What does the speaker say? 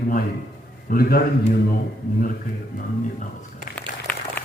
ഉദ്ഘാടനം ചെയ്യുന്നു. നിങ്ങൾക്ക് നന്ദി, നമസ്കാരം.